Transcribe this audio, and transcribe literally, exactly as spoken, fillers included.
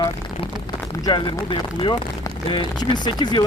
Hukuk mücadeleleri burada yapılıyor. E, iki bin sekiz yılında